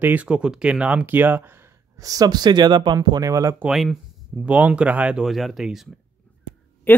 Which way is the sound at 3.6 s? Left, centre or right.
Right.